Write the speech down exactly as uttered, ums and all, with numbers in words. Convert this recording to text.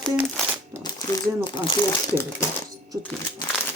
Так, родзинок, а, то я чотири, чотири.